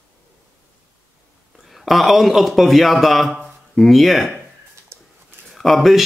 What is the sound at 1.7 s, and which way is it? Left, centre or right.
A man's voice, centre.